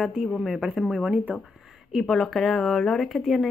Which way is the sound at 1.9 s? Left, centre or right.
Centre.